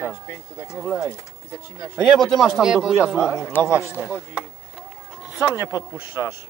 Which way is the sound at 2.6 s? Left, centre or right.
Centre.